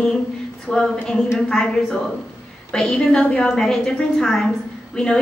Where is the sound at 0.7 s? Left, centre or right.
Centre.